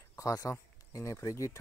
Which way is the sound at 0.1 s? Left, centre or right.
Left.